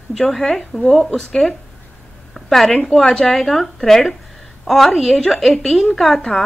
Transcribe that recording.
जो है वो उसके पेरेंट को आ जाएगा थ्रेड, और ये जो 18 का था।